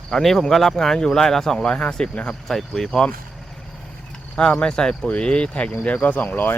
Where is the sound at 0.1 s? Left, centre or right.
Centre.